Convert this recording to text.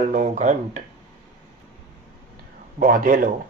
ઘંટ બાંધેલો.